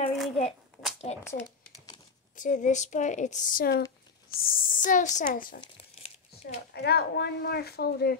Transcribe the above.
You get to this part, it's so, so satisfying. So I got one more folder.